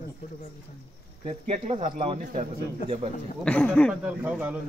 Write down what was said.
त्यात केकलाच हात लावा नुसते आता जबरचे. उपसरपंचाला खाऊ घालून.